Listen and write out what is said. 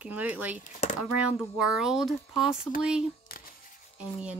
Absolutely. Around the world, possibly. And you